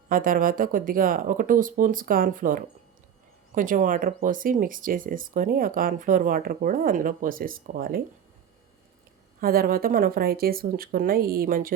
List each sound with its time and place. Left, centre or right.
0.1 s speech: right
9.4 s speech: right